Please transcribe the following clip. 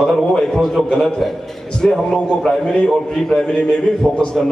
मगर वो अप्रोच जो गलत है, इसलिए हम लोगों को प्राइमरी और प्री प्राइमरी में भी फोकस करना।